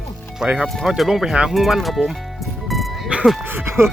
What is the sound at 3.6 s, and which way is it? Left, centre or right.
Speech, right.